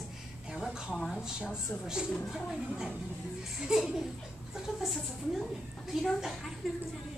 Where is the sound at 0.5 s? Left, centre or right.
Centre.